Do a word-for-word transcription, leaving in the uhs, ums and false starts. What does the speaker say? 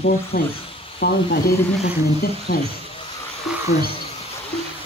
Fourth place, followed by David Nicholson in fifth place. First.